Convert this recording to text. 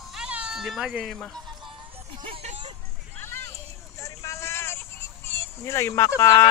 Diam aja ini mah. Ini lagi makan.